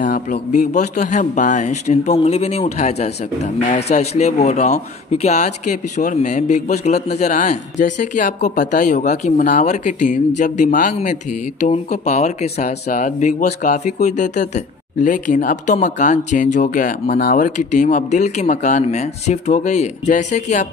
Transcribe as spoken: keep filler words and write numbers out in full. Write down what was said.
आप लोग। Big boss तो है बाइस्ट, इन पर उंगली भी नहीं उठाया जा सकता। मैं ऐसा इसलिए बोल रहा हूँ क्योंकि आज के एपिसोड में बिग बॉस गलत नजर आए। जैसे कि आपको पता ही होगा कि मुनावर की टीम जब दिमाग में थी तो उनको पावर के साथ साथ बिग बॉस काफ़ी कुछ देते थे, लेकिन अब तो मकान चेंज हो गया है। मुनावर की टीम अब दिल के मकान में शिफ्ट हो गई है। जैसे कि आप।